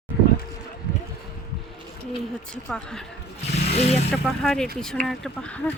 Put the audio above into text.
এই হচ্ছে পাহাড়, এই একটা পাহাড়, এর পিছনে একটা পাহাড়।